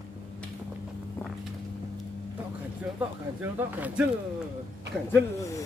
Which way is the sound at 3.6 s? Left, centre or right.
Centre.